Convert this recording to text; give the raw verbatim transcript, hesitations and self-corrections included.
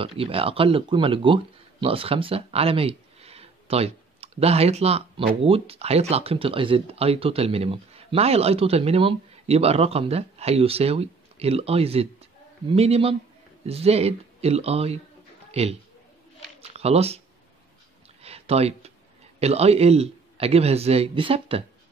يبقى أقل قيمة للجهد ناقص خمسة على مية. طيب ده هيطلع موجود، هيطلع قيمة ال I Z، I total minimum. معايا ال I total minimum، يبقى الرقم ده هيساوي ال I Z minimum زائد ال I L. خلاص. طيب ال I L اجيبها إزاي؟ دي ثابتة.